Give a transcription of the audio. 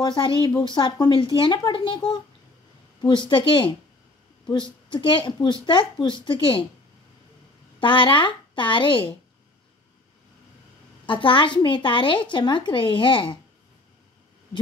बहुत सारी बुक्स आपको मिलती है ना पढ़ने को। पुस्तकें, पुस्तकें, पुस्तक, पुस्तकें। तारा, तारे। आकाश में तारे चमक रहे हैं।